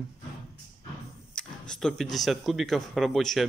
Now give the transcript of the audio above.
150 кубиков рабочий.